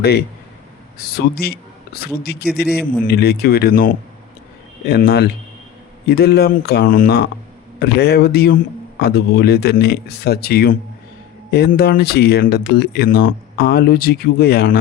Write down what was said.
ശ്രുതിക്കെതിരെ മുന്നിലേക്ക് വരുന്നു. എന്നാൽ ഇതെല്ലാം കാണുന്ന രേവതിയും അതുപോലെ തന്നെ സച്ചിയും എന്താണ് ചെയ്യേണ്ടത് എന്ന് ആലോചിക്കുകയാണ്.